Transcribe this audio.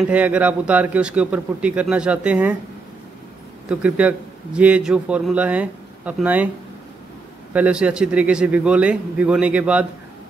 है, अगर आप उतार के उसके ऊपर पुट्टी करना चाहते हैं तो कृपया ये जो फार्मूला है अपनाएं। पहले उसे अच्छी तरीके से भिगो लें। भिगोने के बाद।